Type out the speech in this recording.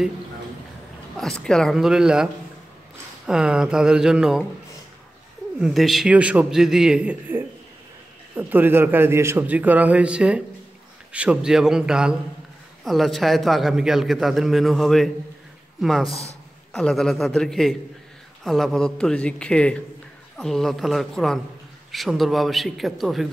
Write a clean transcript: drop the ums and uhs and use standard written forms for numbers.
আজকে আলহামদুলিল্লাহ তাদের জন্য দেশীয় সবজি দিয়ে তরি তরকারি দিয়ে সবজি করা হয়েছে, সবজি এবং ডাল। আল্লাহ চায় তো আগামীকালকে তাদের মেনু হবে মাছ। আল্লাহ তাআলা তাদেরকে আল্লাহ প্রদত্ত রিজিক খেয়ে আল্লাহ তাআলার কোরআন সুন্দরভাবে শিক্ষার তৌফিক।